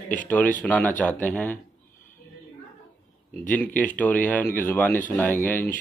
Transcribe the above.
Story सुनाना चाहते हैं। जिनकी स्टोरी है उनकी ज़ुबानी सुनाएंगे।